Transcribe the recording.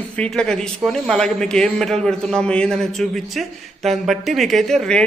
ఫీట్లుగా తీసుకొని అలాగే మీకు ఏం మెటీరియల్ పెడుతున్నాము ఏందనేది చూపించి దాన్ని బట్టి మీకైతే రేట్.